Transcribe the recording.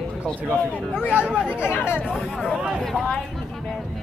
Cole, take off your shirt. Hurry up, I got it.